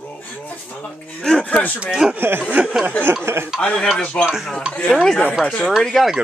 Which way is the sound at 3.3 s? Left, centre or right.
Right.